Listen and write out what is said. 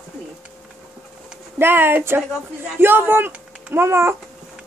Mi? De csak... Meg a füzet. Jó van, mama!